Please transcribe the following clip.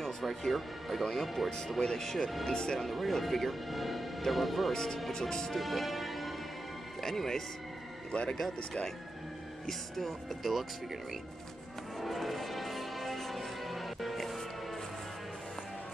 Right here are going upwards the way they should. Instead, on the regular figure, they're reversed, which looks stupid. But anyways, I'm glad I got this guy. He's still a deluxe figure to me.